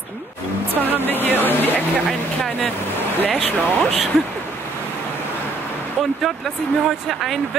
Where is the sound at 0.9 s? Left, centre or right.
Left.